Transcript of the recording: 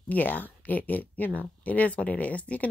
Yeah, it is what it is. You can